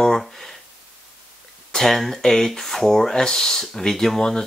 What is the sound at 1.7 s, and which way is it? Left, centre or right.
Speech, centre.